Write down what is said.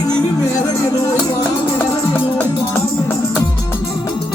એવી મેલડી નો.